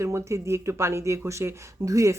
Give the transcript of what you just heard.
মধ্যে দিয়ে একটু পানি দিয়ে ঘষে ধুয়ে।